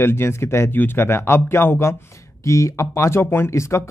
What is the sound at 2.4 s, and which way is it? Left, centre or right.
Speech, left.